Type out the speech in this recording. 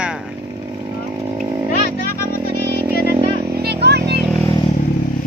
Doa kamu tadi. Hindi ko, hindi.